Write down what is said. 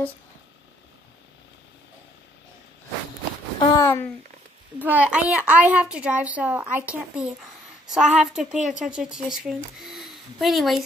But I have to drive, so I can't pay. So I have to pay attention to the screen. But anyways.